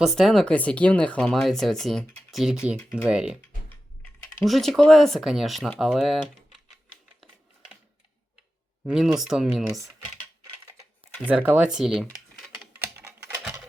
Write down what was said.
Постійно косяки в них ламаються оці тільки двері. Може, ті колеса, звісно, але. Мінус то мінус. Дзеркала цілі.